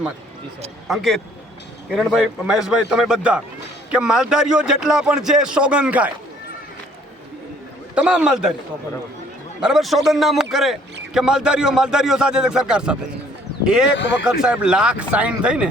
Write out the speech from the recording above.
અંકિત, કિરણભાઈ, મહેશભાઈ, તમે બધા કે માલધારીઓ જેટલા પણ છે સોગંદ ખાય, તમામ માલધારીઓ, બરાબર, સોગંદનામું કરે કે માલધારીઓ માલધારીઓ સાથે છે, સરકાર સાથે છે. એક વખત સાહેબ લાખ સાઈન થઈને.